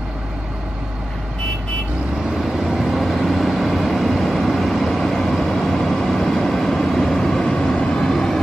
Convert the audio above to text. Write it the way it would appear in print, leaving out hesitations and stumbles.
(no speech)